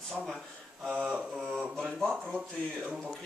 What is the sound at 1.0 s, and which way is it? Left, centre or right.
Mantra, centre.